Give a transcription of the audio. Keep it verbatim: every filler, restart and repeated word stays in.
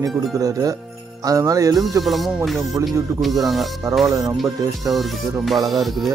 கொடுக்குறாரு. அது மேலே எலுமிச்சை பழமும் கொஞ்சம் புளிஞ்சு விட்டு கொடுக்குறாங்க. பரவாயில்ல, ரொம்ப டேஸ்ட்டாகவும் இருக்குது, ரொம்ப அழகாக இருக்குது.